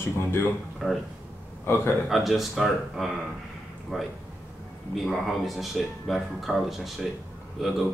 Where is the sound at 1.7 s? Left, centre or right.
Left.